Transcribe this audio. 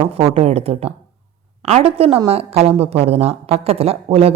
Photo எடுத்துட்டோம். அடுத்து நம்ம கிளம்ப போகிறதுனா பக்கத்தில் உலக.